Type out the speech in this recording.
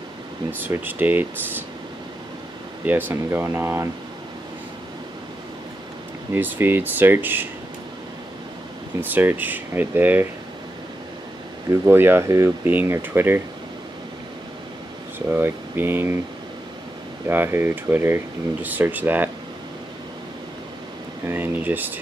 You can switch dates if you have something going on. Newsfeed, search. You can search right there. Google, Yahoo, Bing, or Twitter. So like Bing, Yahoo, Twitter, you can just search that. And then you just